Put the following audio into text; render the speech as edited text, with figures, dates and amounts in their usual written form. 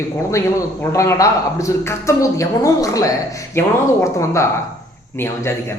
குழந்தைங்களும் கொல்றாங்கடா அப்படின்னு சொல்லி கத்தும் போது எவனும் வரல. எவனாவது ஒருத்தன் வந்தா நீ அவன் ஜாதிக்காரன்.